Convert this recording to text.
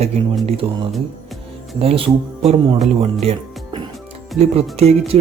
വണ്ടി തോന്നുന്നത്. എന്തായാലും സൂപ്പർ മോഡൽ വണ്ടിയാണ്. ഇതിൽ പ്രത്യേകിച്ച്.